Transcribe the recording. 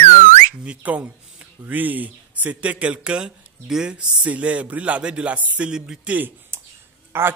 Nikong. Oui, c'était quelqu'un de célèbre. Il avait de la célébrité. À